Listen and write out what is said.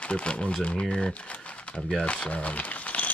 Different ones in here. I've got some.